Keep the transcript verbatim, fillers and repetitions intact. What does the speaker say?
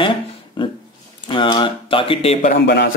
हैं ताकि टेपर हम बना सकें।